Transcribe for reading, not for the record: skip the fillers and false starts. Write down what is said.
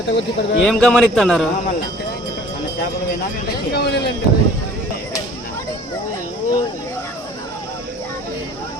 ఏం గమనిస్తున్నారు?